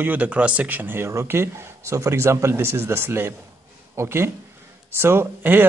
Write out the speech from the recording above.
You the cross section here. Okay, so for example, this is the slab. Okay, so here.